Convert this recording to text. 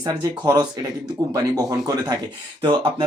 যে খরচ এটা কিন্তু কোম্পানি বহন করে থাকে। তো আপনারা